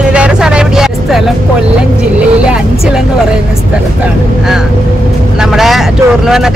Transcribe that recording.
വേറെ സ്ഥലം എവിടെയാ? സ്ഥലം കൊല്ലം ജില്ലയിലെ അഞ്ചലെന്ന് പറയുന്ന സ്ഥലത്താണ്. നമ്മുടെ ടൂറിന് വന്നിട്ട്.